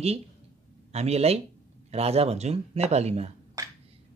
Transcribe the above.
हामी यसलाई राजा भन्छौँ नेपालीमा।